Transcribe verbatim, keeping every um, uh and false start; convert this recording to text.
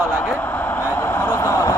লাগে, যে খরচ দেওয়া লাগে।